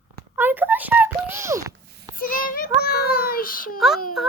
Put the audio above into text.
Arkadaşlar, bu ne? Trafik olmuş. Aa.